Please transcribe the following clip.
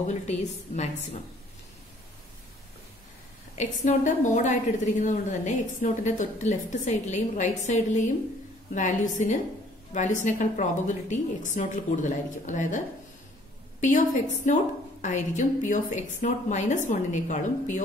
Probability is maximum. X naught മോഡായിട്ട് എടുത്തിരിക്കുന്നത് കൊണ്ട് തന്നെ എക്സ് നോട്ടിന്റെ തൊട്ട് ലെഫ്റ്റ് സൈഡിലെയും റൈറ്റ് സൈഡിലെയും വാല്യൂസിനേക്കാൾ പ്രോബബിലിറ്റി എക്സ് നോട്ടിൽ കൂടുതലായിരിക്കും. അതായത് P of X not ആയിരിക്കും P of X naught minus വണ്ണിനേക്കാളും P.